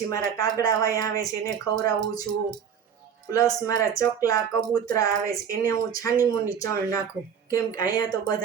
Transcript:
મારા કાગડા વાય આવે છે એને ખવડાવું છું. પ્લસ મારા ચકલા કબૂતરા આવે છે એને હું છાની મૂની ચણ નાખું, કેમ કે અહીંયા તો બધા.